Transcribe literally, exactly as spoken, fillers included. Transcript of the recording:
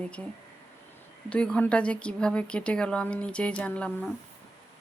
দেখে। দুই ঘন্টা যে কিভাবে কেটে গেল আমি নিজেই জানলাম না।